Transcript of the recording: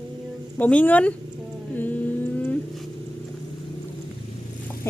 บ่มีเงิน อืม